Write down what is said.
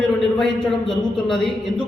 మీరు నిర్వహించడం జరుగుతున్నది. ఎందుకు?